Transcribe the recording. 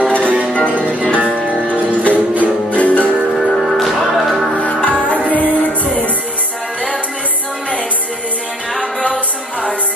I've been to Texas, I left with some exes, and I broke some hearts.